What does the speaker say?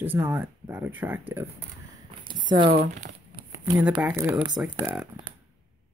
Is not that attractive. So, I mean, the back of it looks like that.